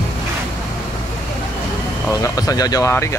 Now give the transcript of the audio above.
Kalau nggak pesan jauh-jauh hari nggak.